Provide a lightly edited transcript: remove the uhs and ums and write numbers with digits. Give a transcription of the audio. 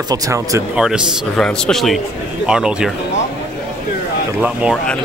Wonderful, talented artists around, especially Arnold here. Got a lot more anime.